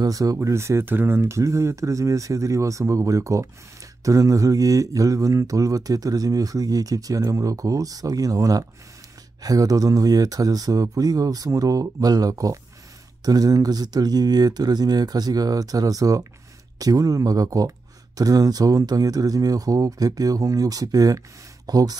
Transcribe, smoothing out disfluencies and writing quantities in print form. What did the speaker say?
가서 우릴새 더러는 길가에 떨어짐에 새들이 와서 먹어버렸고 더러는 흙이 엷은 돌밭에 떨어짐에 흙이 깊지 아니하므로 곧 싹이 나오나 해가 돋은 후에 타져서 뿌리가 없으므로 말랐고 더러는 가시떨기 위에 떨어짐에 가시가 자라서 기운을 막았고 더러는 좋은 땅에 떨어짐에 혹 100배 혹 60배 혹.